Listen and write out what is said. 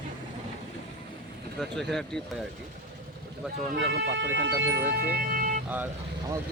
দেখতে পাচ্ছ এখানে একটি আর কি, দেখতে পাচ্ছ অনেক রকম পাথর এখানটাতে রয়েছে। আর আমার।